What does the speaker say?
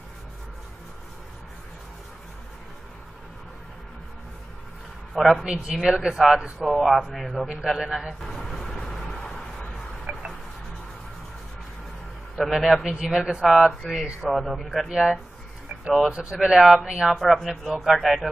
और अपनी जीमेल के साथ इसको आपने लॉगिन कर लेना है। तो मैंने अपनी जीमेल के साथ इसको लॉगिन कर लिया है। तो सबसे पहले आपने यहाँ पर अपने ब्लॉग का टाइटल